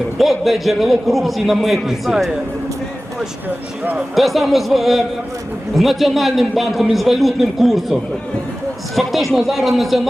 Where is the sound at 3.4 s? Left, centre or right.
Right.